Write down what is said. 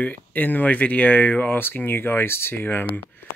In my video asking you guys to